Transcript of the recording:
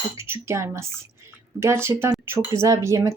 Çok küçük gelmez. Gerçekten çok güzel bir yemek.